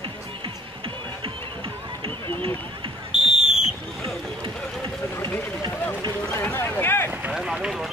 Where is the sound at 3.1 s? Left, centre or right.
Centre.